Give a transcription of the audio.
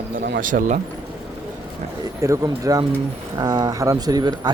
আপনারা মাশাআল্লাহ এরকম ড্রাম হারাম শরীফের।